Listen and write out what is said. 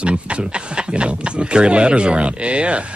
And, you know, carry ladders around. Yeah.